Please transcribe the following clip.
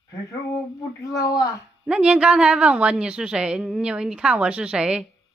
这事我不知道啊。那您刚才问我你是谁？你看我是谁？